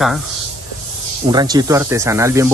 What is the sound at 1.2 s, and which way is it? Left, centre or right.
Speech, centre.